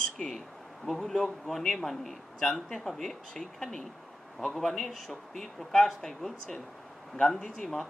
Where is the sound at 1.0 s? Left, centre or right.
Centre.